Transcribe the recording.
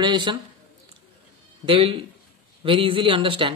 They will very easily understand.